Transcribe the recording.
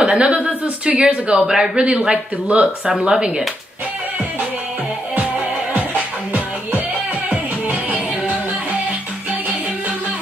I know that this was 2 years ago, but I really like the looks. I'm loving it.